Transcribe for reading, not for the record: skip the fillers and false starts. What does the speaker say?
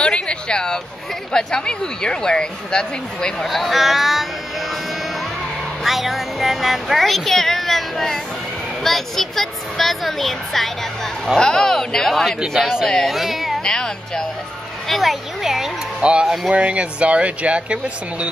Promoting the show, but tell me who you're wearing, because that seems way more fabulous. I don't remember. We can't remember. But she puts fuzz on the inside of them. Oh, now I'm jealous. Yeah. Now I'm jealous. Who are you wearing? I'm wearing a Zara jacket with some